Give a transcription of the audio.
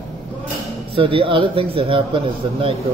So the other things that happen is the neck.